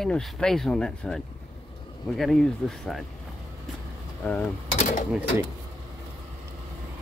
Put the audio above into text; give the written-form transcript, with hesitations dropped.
Ain't no space on that side. We got to use this side. Let me see.